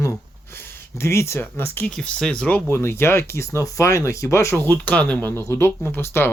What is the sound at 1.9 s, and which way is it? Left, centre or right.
Speech, centre.